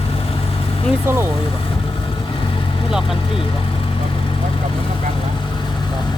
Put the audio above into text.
มันมีโซโล่อยู่บ่ มีล็อกกันฟรีบ่ มันกับมันกันละ